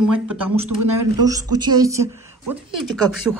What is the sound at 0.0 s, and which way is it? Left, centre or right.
Speech, right.